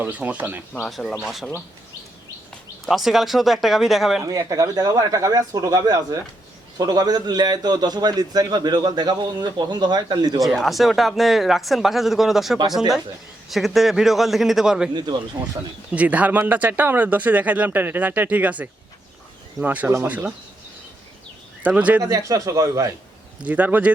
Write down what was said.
সমস্যা নেই। মাশাআল্লাহ মাশাআল্লাহ। তো আজকে কালেকশন তো একটা গাভি দেখাবেন। আমি একটা গাভি দেখাবো, আর একটা গাভি আর ছোট গাভি আছে। ছোট গাভি যদি নেয় তো দর্শক ভাই নিতে চাইলে বা ভিডিও কল দেখাবো, যদি পছন্দ হয় তাহলে নিতে পারবে। আছে ওটা আপনি রাখছেন বাসায়, যদি কোনো দর্শক পছন্দ হয় সেক্ষেত্রে ভিডিও কল দেখে নিতে পারবে। নিতে পারবে, সমস্যা নেই। জি, ধারমানটা চারটা আমরা দর্শক দেখাই দিলাম, টেনে চারটা ঠিক আছে। মাশাআল্লাহ মাশাআল্লাহ। তারপর যে 100 100 গাভি ভাই। জি, তারপর যে।